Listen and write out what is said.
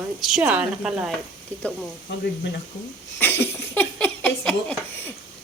Siya, naka-live. Tito mo. Pagod man ako. Facebook.